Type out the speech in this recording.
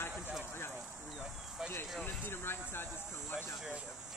Control. I got this. Here we go. Jake, I'm gonna feed him right inside this cone. Watch out.